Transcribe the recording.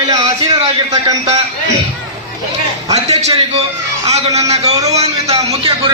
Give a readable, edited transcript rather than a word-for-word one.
ಆಸೀನರಾಗಿರ್ತಕ್ಕಂಥ ಅಧ್ಯಕ್ಷರಿಗೂ ಹಾಗೂ ನನ್ನ ಗೌರವಾನ್ವಿತ ಮುಖ್ಯ ಗುರು.